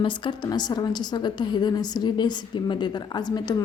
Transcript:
नमस्कार, तुम्हा सर्वांचे स्वागत आहे धनश्री रेसिपीमध्ये. तर आज मी तुम्हाला